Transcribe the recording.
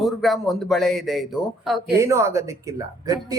100 gram ಒಂದು ಬಳೆ ಇದೆ ಇದು. ಏನು ಆಗೋದಕ್ಕಿಲ್ಲ, ಗಟ್ಟಿ.